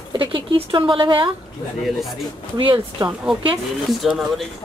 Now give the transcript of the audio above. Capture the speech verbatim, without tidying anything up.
এটা কি কি স্টোন বলে ভাইয়া? Real stone. Real stone, okay. Real stone. আবার।